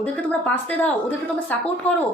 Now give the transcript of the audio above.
ওদেরকে তোমরা বাঁচতে দাও, ওদেরকে তোমরা সাপোর্ট করো।